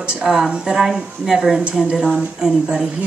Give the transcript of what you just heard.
That I never intended on anybody here.